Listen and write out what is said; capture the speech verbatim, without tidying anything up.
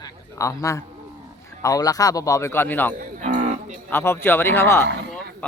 เอามา เอาราคาเบาๆไปก่อนพี่น้อง เอาพ่อเจือสวัสดีครับพ่อ